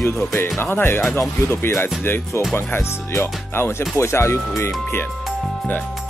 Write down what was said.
YouTube，然后它也安装 YouTube 来直接做观看使用。然后我们先播一下 YouTube 影片，对。